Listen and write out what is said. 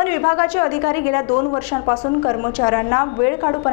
विभागाचे अधिकारी गेल्या 2 वर्षांपासून कर्मचाऱ्यांना वेळ काढूपणा.